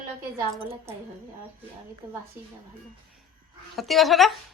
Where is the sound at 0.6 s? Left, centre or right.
Centre.